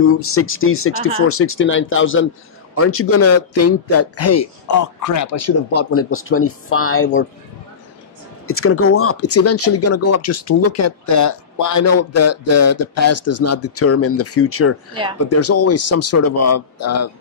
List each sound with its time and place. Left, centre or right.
0.0 s speech: left
8.5 s a man's voice: left